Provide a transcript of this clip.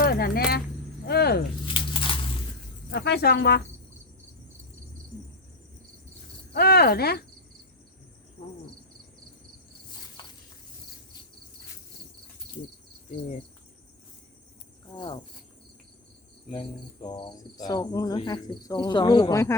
อ นั่นแน่ เออ เอาไฟส่องบ่ เออ เนี่ย 5 7 8 9 หนึ่ง สอง 12 นะคะ 12 ลูกไหมคะ